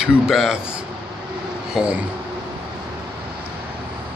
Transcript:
2-bath home.